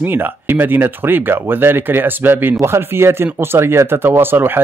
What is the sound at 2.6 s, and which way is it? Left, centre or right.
Speech, right.